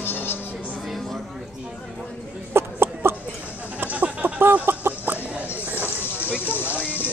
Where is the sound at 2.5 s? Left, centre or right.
Right.